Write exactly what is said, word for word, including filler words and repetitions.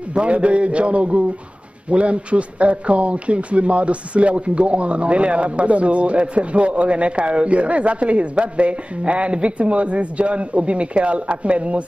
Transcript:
Brown Day, John Ogu, William Troost Ekong, Kingsley Madu, Cecilia, we can go on and on Dele and on. Alapasu, Etebo Oghenekaro. Yeah. Today is actually his birthday. Mm. And Victor Moses, John Obi Mikel, Ahmed Musa.